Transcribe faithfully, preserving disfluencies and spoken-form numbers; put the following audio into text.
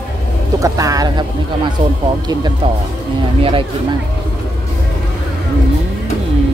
ตุ๊กตานะครับ นี่ก็มาโซนของกินกันต่อเนี่ยมีอะไรกินบ้าง อืม